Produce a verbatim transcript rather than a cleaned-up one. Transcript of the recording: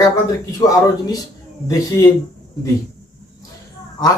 আপনাদের কিছু আরও জিনিস দেখিয়ে দিই।